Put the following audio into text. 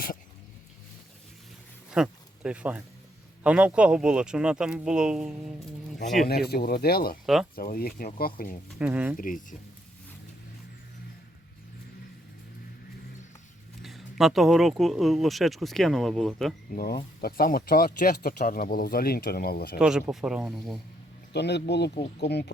Ха, та й файн. А вона в кого була? Чи вона там була у всіх? Вона у них всі вродила, Та? Це їхнього кохані Угу. трійці. На того року лошечку скинула була, так? Ну, так само чисто чорна було, взагалі нічого не мало лише. Теж по фараону було. То не було по кому.